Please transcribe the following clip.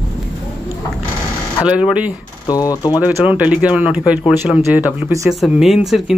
Hello everybody, তো তোমাদেরকে চলুন টেলিগ্রামে নোটিফাইড করেছিলাম যে WBCS মেন্সের।